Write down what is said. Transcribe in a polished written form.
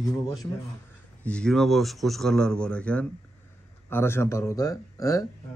20 boshmi? 20 bosh qo'chqorlar bor ekan. Arashan paroda, a?